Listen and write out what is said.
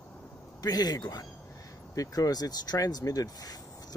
Big one. Because it's transmitted.